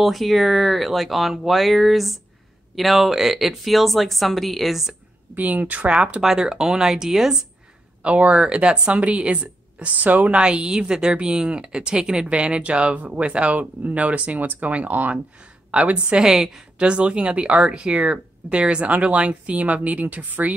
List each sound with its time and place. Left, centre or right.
0.0 s speech: centre
5.3 s speech: right
6.2 s speech: centre
8.0 s speech: right
10.4 s speech: centre
16.2 s speech: centre
16.8 s speech: right